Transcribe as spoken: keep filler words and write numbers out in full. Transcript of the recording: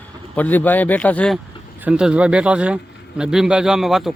પ્રદીપભાઈ બેઠા છે, સંતોષભાઈ બેઠા છે અને ભીમભાઈ જો અમે વાતો.